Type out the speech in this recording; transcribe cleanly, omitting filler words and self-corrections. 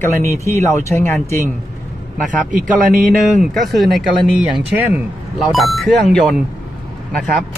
กรณีที่เราใช้งานจริง นะครับ อีกกรณีหนึ่งก็คือในกรณีอย่างเช่น เราดับเครื่องยนต์ นะครับ